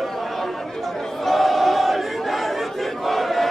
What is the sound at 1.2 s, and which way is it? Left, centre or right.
Crowd, centre.